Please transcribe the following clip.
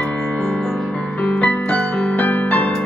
(no speech)